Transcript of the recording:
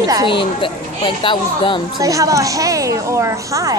Between, like, that was dumb. Like, how about hey or hi?